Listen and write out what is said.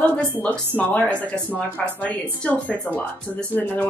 Although this looks smaller as like a smaller crossbody, it still fits a lot. So this is another one.